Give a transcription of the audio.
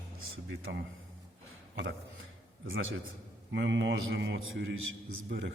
Собі там. Отак. Значить, ми можемо цю річ зберегти.